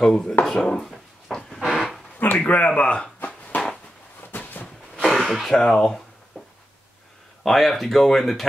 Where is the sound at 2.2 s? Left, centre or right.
Left.